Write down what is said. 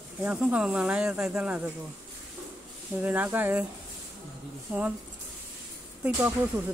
ယင်းဆုံးခါမလာရ တိုက်တဲ့လာတော့ ဒီနာက ဟို တိတော့ဖို့ဆို။